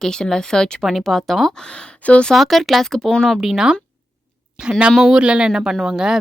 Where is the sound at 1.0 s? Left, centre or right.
Centre.